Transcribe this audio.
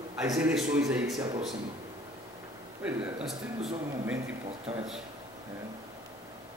As eleições aí que se aproximam. Pois é, nós temos um momento importante, né?